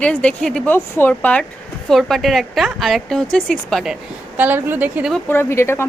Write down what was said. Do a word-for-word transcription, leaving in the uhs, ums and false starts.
Dress দেখিয়ে দিব four part, four পার্টের একটা আর একটা হচ্ছে সিক্স পার্টের। কালারগুলো দেখিয়ে দেবো, পুরো ভিডিওটা।